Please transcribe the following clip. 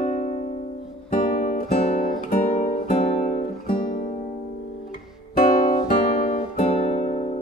(no speech)